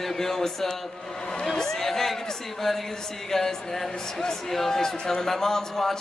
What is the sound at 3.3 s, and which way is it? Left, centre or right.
Speech, centre.